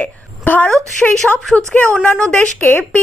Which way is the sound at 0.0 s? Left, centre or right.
Left.